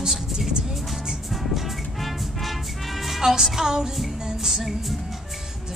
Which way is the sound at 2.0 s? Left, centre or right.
Centre.